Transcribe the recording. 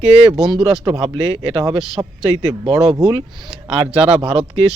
বন্ধুরাষ্ট্র ভাবলে এটা হবে সবচাইতে বড় ভুল। আর যারা ভারতকে